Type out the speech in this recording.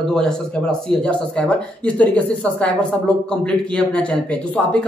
2000 subscriber, 80,000 subscriber, इस तरीके से सब्सक्राइबर सब लोग कंप्लीट किए अपने चैनल पे। दोस्तों आप भी।